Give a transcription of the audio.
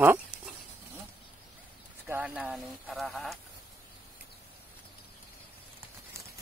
Ha? Gana ning araha.